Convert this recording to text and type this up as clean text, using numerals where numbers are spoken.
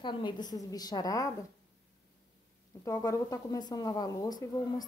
Ficar no meio dessas bicharadas. Então agora eu vou estar começando a lavar a louça e vou mostrar.